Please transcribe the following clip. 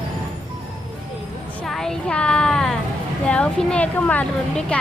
ใช่ค่ะ แล้วพี่เนก็มารุ้นด้วยกัน